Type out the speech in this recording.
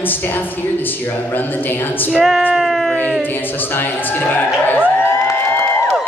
Staff here this year. I run the dance. Yay! Great dance last night. It's going to be crazy.